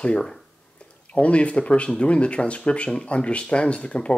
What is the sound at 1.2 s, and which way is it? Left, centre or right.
Speech, left.